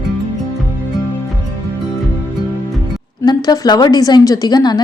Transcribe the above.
ನಂತರ flower design ಜೊತೆಗೆ ನಾನು.